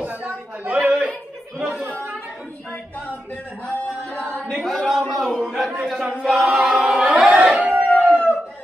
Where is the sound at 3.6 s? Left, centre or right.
Left.